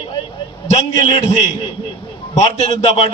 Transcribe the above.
જંગી લીડથી ભારતીય જનતા પાર્ટી.